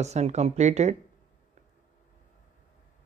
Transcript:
Completed.